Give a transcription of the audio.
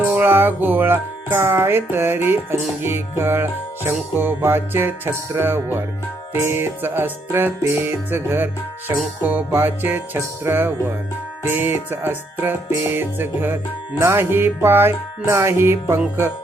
डोळा गोळा, काय तरी अंगी कळा. शंखोबाचे छत्रवर तेच अस्त्र तेच घर. शंखोबाचे छत्रवर तेच अस्त्र तेच घर. नाही पाय नाही पंख.